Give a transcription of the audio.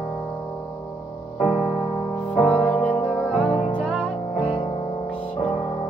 Falling in the wrong direction.